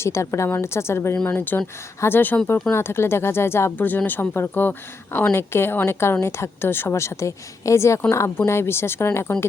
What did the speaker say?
তারপরে আমার চাচার বাড়ির মানুষজন, হাজার সম্পর্ক না থাকলে দেখা যায় যে আব্বুর জন্য সম্পর্ক অনেকে অনেক কারণে থাকতো সবার সাথে। এই যে এখন আব্বু নাই, বিশ্বাস করেন এখন।